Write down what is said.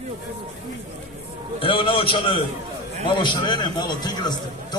Evo naočale, malo šarene, malo tigraste.